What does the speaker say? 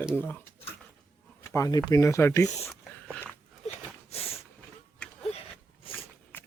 त्यांना पाणी पिण्यासाठी.